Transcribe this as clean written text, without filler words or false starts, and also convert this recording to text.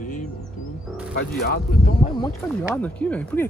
Tudo. Cadeado. Tem um monte de cadeado aqui, velho. Por que